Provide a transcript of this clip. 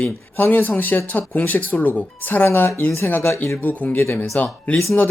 황윤성 씨의 첫 공식 솔로곡 사랑아 인생아가 일부 공개되면서 리스너들